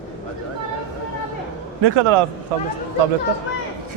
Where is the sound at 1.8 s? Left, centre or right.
Right.